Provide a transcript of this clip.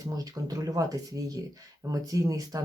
Можуть контролювати свій емоційний стан.